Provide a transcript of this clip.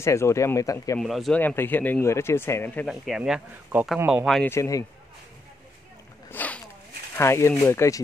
Sẻ rồi thì em mới tặng kèm một lọ dưỡng. Em thấy hiện đây người đã chia sẻ em sẽ tặng kèm nhá. Có các màu hoa như trên hình. Hà Yên 10 cây.